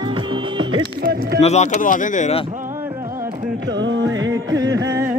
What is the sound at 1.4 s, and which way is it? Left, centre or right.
Speech, left.